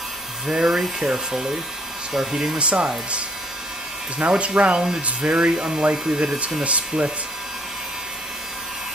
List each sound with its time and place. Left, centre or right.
0.5 s speech: centre
2.6 s speech: right
4.2 s speech: right